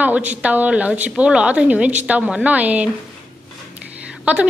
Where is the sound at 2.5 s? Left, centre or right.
Right.